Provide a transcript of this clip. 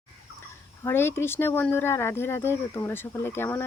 হরে কৃষ্ণ বন্ধুরা, রাধে রাধে। তো তোমরা সকলে কেমন